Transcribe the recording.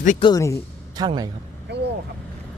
สติ๊กเกอร์นี่ช่างไหนครับ ช่างโง่ครับ